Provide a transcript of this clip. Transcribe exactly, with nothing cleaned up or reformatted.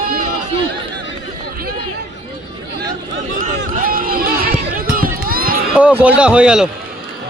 ও গোলটা হয়ে গেল।